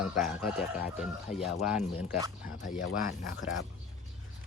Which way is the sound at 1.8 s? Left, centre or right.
Left.